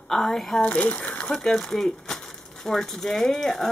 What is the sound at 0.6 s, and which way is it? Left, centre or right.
Speech, left.